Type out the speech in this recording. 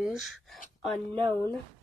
Unknown.